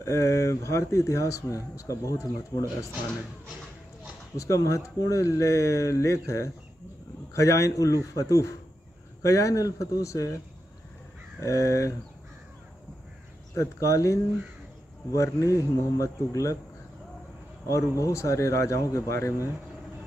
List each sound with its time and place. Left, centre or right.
0.0 s speech: left
4.4 s speech: left
11.4 s speech: left
13.6 s speech: left
17.6 s speech: left